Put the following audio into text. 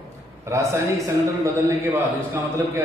रासायनिक संगठन बदलने के बाद इसका मतलब क्या?